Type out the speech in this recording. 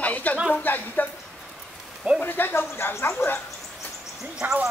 Mày chân chứ không ra gì chân. Nó chết đâu giờ nóng rồi đó. Sao?